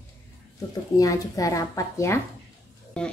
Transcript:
Tutupnya juga rapat ya. Nah,